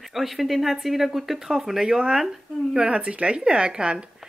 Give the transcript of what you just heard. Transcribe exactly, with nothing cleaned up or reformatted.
Oh, ich finde, den hat sie wieder gut getroffen, ne, Johann? Mhm. Johann hat sich gleich wieder erkannt.